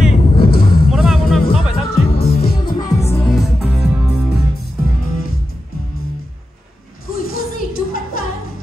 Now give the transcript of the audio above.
123456789. Cùi Fuji trúng bánh vàng.